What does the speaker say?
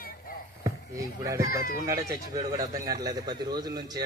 ఇప్పుడు ఆడు బతికున్నాడో చచ్చిపోయాడు కూడా అర్థం కావట్లేదు. 10 రోజుల నుంచి.